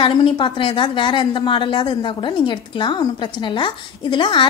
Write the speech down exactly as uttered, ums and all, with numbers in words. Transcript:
அலுமினிய பாத்திரம் ஏதாவது வேறு எந்த மாடலாவது இருந்தால் கூட நீங்கள் எடுத்துக்கலாம், ஒன்றும் பிரச்சனை இல்லை. இதில்.